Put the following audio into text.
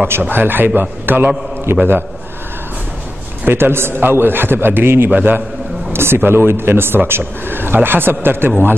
هل هيبقى color يبقى ده petals، أو هتبقى green يبقى ده sepaloid in structure، على حسب ترتيبهم. هل.